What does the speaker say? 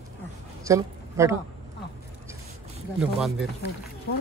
चलो बैठो, लो बांध दे रहा।